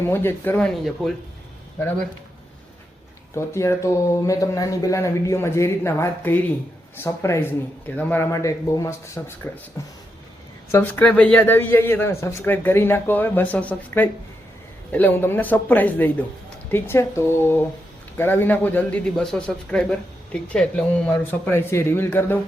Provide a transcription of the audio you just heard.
મોજ જ કરવાની છે ફૂલ, બરાબર? તો અત્યારે તો મેં તમને આની પહેલાંના વિડીયોમાં જે રીતના વાત કરી સરપ્રાઈઝની, કે તમારા માટે એક બહુ મસ્ત સબસ્ક્રાઈબર યાદ આવી જાય, તમે સબસ્ક્રાઈબ કરી નાખો હવે 200 સબસ્ક્રાઈબ, એટલે હું તમને સરપ્રાઈઝ દઈ દઉં, ઠીક છે? તો કરાવી નાખો જલ્દીથી 200 સબસ્ક્રાઈબર, ઠીક છે? એટલે હું મારું સરપ્રાઈઝ છે રિવીલ કરી દઉં.